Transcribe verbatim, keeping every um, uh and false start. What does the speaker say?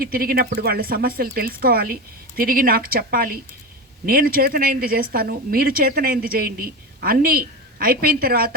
తిరిగినప్పుడు వాళ్ళ సమస్యలు తెలుసుకోవాలి, తిరిగి నాకు చెప్పాలి. నేను చేతనైంది చేస్తాను, మీరు చేతనైంది చేయండి. అన్నీ అయిపోయిన తర్వాత.